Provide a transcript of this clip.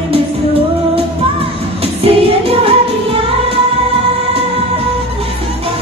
See you.